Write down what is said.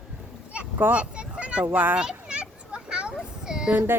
ก็แต่ว่า เดินได้